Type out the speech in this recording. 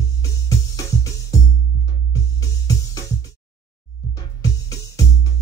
(no speech)